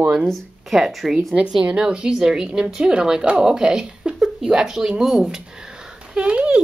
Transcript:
One's cat treats. Next thing I know, she's there eating them too. And I'm like, oh, okay. You actually moved. Hey.